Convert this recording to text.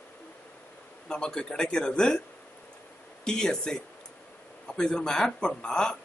நமக்கு கிடைக்கிறது டிஎஸ்ஏ. அப்ப இது நம்ம ஆட் பண்ணா